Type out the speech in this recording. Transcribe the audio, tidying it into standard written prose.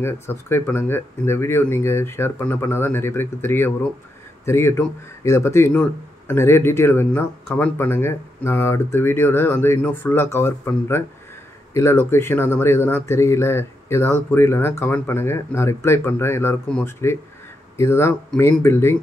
Subscribe பண்ணுங்கள். இந்த video நீங்கள் ஷேர் பண்ண பண்ண தான் நிறைய பேருக்கு தெரிய வரும், தெரியட்டும். இதை பற்றி இன்னும் நிறைய டீட்டெயில் வேணும்னா கமெண்ட் பண்ணுங்கள். நான் அடுத்த வீடியோவில் வந்து இன்னும் ஃபுல்லாக கவர் பண்ணுறேன். இல்லை லொக்கேஷன் அந்த மாதிரி எதனா தெரியல, ஏதாவது புரியலன்னா கமெண்ட் பண்ணுங்கள், நான் ரிப்ளை பண்ணுறேன் எல்லாருக்கும் மோஸ்ட்லி. இதுதான் மெயின் பில்டிங்.